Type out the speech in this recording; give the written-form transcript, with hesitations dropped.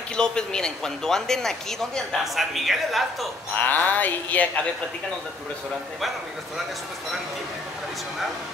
López, miren, cuando anden aquí, ¿dónde andamos? San Miguel el Alto. Ah, y a ver, platícanos de tu restaurante. Bueno, mi restaurante es un restaurante típico, tradicional.